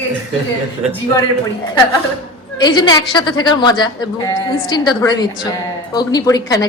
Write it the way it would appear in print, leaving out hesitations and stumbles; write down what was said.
জীবনের পরীক্ষা। এই জন্য একসাথে থাকার মজা, ইনস্টিংক্টটা ধরে নিচ্ছ, অগ্নি পরীক্ষা না।